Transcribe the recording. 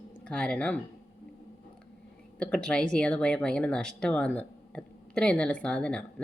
കാരണം ഇതൊക്കെ ട്രൈ ചെയ്യാതെ പോയാൽ ഭയങ്കര നഷ്ടമാണ്. അത്രയും നല്ല സാധനമാണ്.